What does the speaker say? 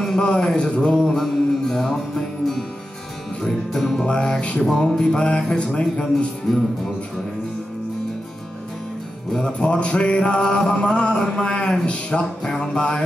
Boys is rolling down Main. Draped in black, she won't be back, it's Lincoln's funeral train. With a portrait of a modern man shot down by